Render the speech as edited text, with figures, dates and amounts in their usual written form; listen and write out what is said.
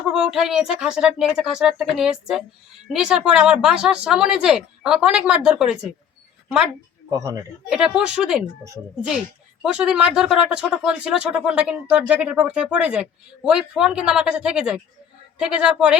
উঠাই নিয়েছে, খাসিরহাট নিয়ে গেছে, খাসিরহাট থেকে নিয়ে এসছে। নিয়ে আসার পরে আমার বাসার সামনে যে আমাকে অনেক মারধর করেছে। কখন এটা? এটা পরশু দিন। পরশুদিন। জি, পরশুদিন মারধর করা। একটা ছোট ফোন ছিল, ছোট ফোনটা কিন্তু তোর জ্যাকেটের পকেট থেকে পড়ে যায়। ওই ফোন কিন্তু আমার কাছে থেকে যায়। থেকে যাওয়ার পরে।